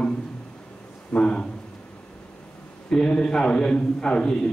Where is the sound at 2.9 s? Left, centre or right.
Centre.